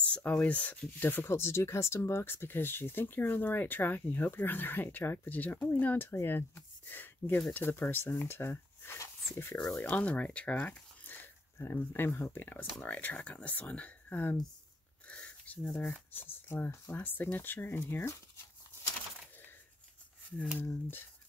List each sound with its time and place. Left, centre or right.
0.1 s speech: centre; by 9.7 s left
9.7 s speech: centre
15.0 s a sound: centre
16.1 s speech: left
20.5 s speech: left